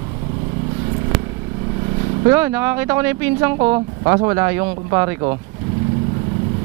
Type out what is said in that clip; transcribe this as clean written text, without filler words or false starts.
Ayun, nakakita ko na yung pinsan ko. Kaso wala yung kumpare ko.